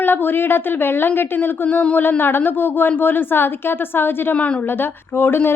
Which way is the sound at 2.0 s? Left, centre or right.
Left.